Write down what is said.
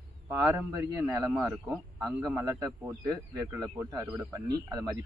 பாரம்பரிய நிலமாக இருக்கும். அங்கே மல்லாட்டை போட்டு வேர்க்கடலை போட்டு அறுவடை பண்ணி அதை மதிப்பு.